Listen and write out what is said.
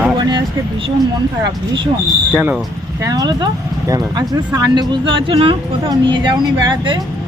আজকে ভীষণ মন খারাপ, ভীষণ। কেন? কেন বলো তো? কেন? আজকে সানডে, বুঝতে পারছো না, কোথাও নিয়ে যাওনি বেড়াতে।